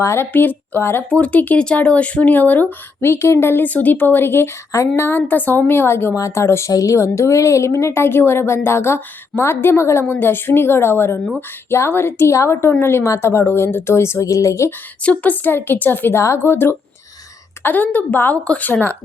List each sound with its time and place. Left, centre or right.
0.0 s a woman's voice: left
0.3 s speech: left
1.1 s a woman's voice: centre
6.1 s a woman's voice: left
6.7 s a woman's voice: left
14.3 s speech: left
15.0 s a woman's voice: left